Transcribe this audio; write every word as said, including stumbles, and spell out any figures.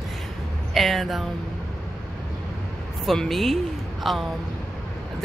And um, for me, um,